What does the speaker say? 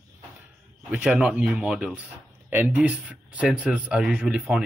which are not new models. And these sensors are usually found